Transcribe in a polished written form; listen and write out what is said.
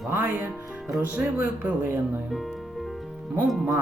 Рожевою пеленою, мов.